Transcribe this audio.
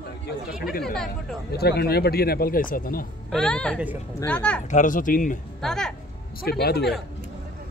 उत्तराखंड में, बट ये नेपाल का हिस्सा था ना पहले, नेपाल का हिस्सा था 1803 में, उसके बाद हुआ है।